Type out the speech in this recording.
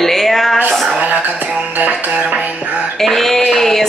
Peleas. Sonaba la canción del terminar. Ey,